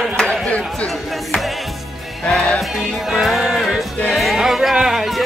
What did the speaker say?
Happy birthday. All right.